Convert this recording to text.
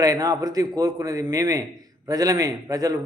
అయినా అభివృద్ధి కోరుకునేది మేమే, ప్రజలమే. ప్రజలు.